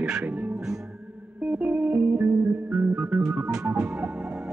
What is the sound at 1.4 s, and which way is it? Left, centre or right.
Music, right.